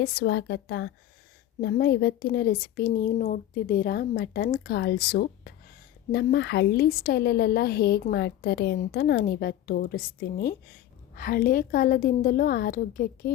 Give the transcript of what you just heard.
ಸ್ವಾಗತ. ನಮ್ಮ ಇವತ್ತಿನ ರೆಸಿಪಿ ನೀವು ನೋಡ್ತಿದ್ದೀರಾ ಮಟನ್ ಕಾಲು ಸೂಪ್. ನಮ್ಮ ಹಳ್ಳಿ ಸ್ಟೈಲಲ್ಲೆಲ್ಲ ಹೇಗೆ ಮಾಡ್ತಾರೆ ಅಂತ ನಾನು ಇವತ್ತು ತೋರಿಸ್ತೀನಿ. ಹಳೆ ಕಾಲದಿಂದಲೂ ಆರೋಗ್ಯಕ್ಕೆ.